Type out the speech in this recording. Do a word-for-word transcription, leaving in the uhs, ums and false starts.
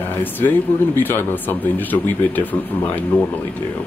Guys, today we're going to be talking about something just a wee bit different from what I normally do.